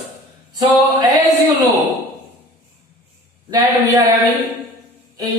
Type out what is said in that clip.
So as you know that we are having a